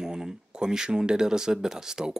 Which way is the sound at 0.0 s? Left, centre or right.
Centre.